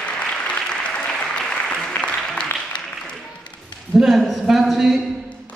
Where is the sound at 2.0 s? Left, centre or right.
Left.